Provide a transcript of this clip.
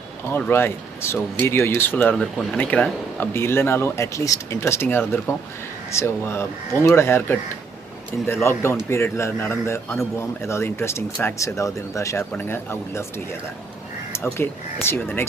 All right, so video யூஸ்ஃபுல்லாக இருந்திருக்கும்னு நினைக்கிறேன். அப்படி இல்லைனாலும் அட்லீஸ்ட் இன்ட்ரெஸ்டிங்காக இருந்திருக்கும். ஸோ உங்களோட ஹேர் கட் இந்த லாக்டவுன் பீரியடில் நடந்த அனுபவம் ஏதாவது இன்ட்ரெஸ்டிங் ஃபேக்ட்ஸ் ஏதாவது இருந்தால் ஷேர் பண்ணுங்கள். I would love to hear that. Okay, see you in the next.